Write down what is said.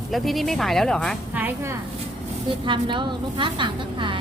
แล้วที่นี่ไม่ขายแล้วเหรอคะ ขายค่ะ คือทำแล้วลูกค้าสั่งก็ขาย